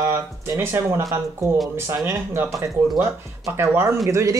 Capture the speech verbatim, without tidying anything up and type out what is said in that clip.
Ini saya menggunakan cool, misalnya nggak pakai cool dua, pakai warm gitu. Jadi.